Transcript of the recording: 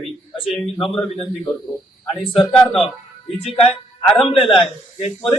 अशी मी नम्र विनंती करतो. आणि सरकारनं ही जी काय आरंभलेलं आहे ते त्वरित.